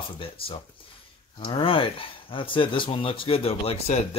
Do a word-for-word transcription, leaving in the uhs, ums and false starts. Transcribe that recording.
A bit. So, all right, that's it. This one looks good though, but like I said,